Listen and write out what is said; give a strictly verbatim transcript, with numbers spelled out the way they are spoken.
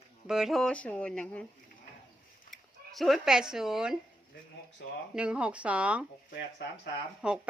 เบอร์โทรศูนย์หยัง ศูนย์แปดศูนย์ หนึ่งหกสอง หนึ่งหกสอง หกแปดสามสาม หก